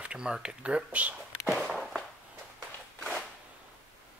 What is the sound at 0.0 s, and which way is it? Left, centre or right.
Speech, centre.